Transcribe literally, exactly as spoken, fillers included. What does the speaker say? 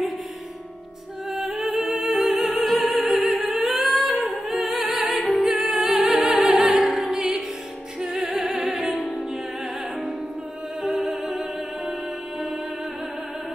Tengernyi könnyemmel.